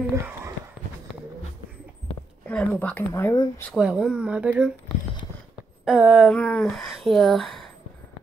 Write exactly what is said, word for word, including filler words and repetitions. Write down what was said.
And we're back in my room, square one, my bedroom. Um, yeah.